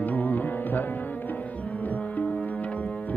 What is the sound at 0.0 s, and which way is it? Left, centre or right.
Music, left.